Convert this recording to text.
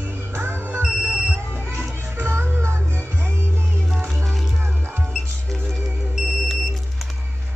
慢慢的回忆，慢慢的陪你，慢慢的老去。